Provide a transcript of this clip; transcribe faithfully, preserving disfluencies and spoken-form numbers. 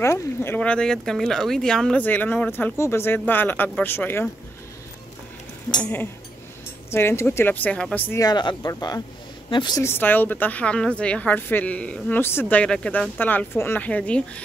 الورقة ديت جميلة قوي، دي عاملة زي اللي أنا وريتها لكم، بس ديت بقى على أكبر شوية اهي، زي اللي انت كنتي لابساها، بس دي على أكبر بقى. نفس ال style بتاعها، عاملة زي حرف نص الدايرة كده، طالعة لفوق الناحية دي.